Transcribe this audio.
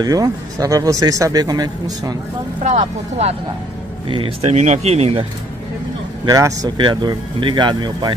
Viu? Só pra vocês saberem como é que funciona. Vamos pra lá, pro outro lado agora. Isso, terminou aqui, linda? Terminou. Graças ao Criador. Obrigado, meu pai.